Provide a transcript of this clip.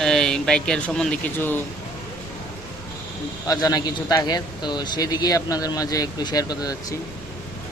এই বাইকের সম্বন্ধে কিছু অজানা কিছু থাকে, তো সেদিকেই আপনাদের মাঝে একটু শেয়ার করতে যাচ্ছি।